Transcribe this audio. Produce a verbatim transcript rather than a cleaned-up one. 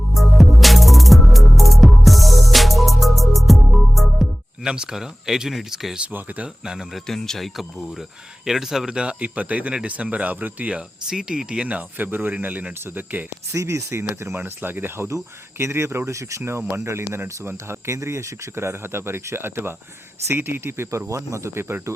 ನಮಸ್ಕಾರ, ಎಜುನಿಡ್ಸ್ಗೆ ಸ್ವಾಗತ. ನಾನು ಮೃತ್ಯುಂಜಯ್ ಕಬ್ಬೂರ್. ಎರಡು ಸಾವಿರದ ಇಪ್ಪತ್ತೈದನೇ ಡಿಸೆಂಬರ್ ಆವೃತ್ತಿಯ ಸಿಟಿಇಟಿಯನ್ನು ಫೆಬ್ರವರಿನಲ್ಲಿ ನಡೆಸೋದಕ್ಕೆ ಸಿಬಿಎಸ್ಇಯಿಂದ ತೀರ್ಮಾನಿಸಲಾಗಿದೆ. ಹೌದು, ಕೇಂದ್ರೀಯ ಪ್ರೌಢಶಿಕ್ಷಣ ಮಂಡಳಿಯಿಂದ ನಡೆಸುವಂತಹ ಕೇಂದ್ರೀಯ ಶಿಕ್ಷಕರ ಅರ್ಹತಾ ಪರೀಕ್ಷೆ ಅಥವಾ CTET paper one ಮತ್ತು ಪೇಪರ್ ಟು.